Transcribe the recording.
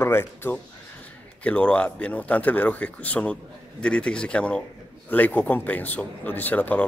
Corretto che loro abbiano, tant'è vero che sono diritti che si chiamano l'equo compenso, lo dice la parola.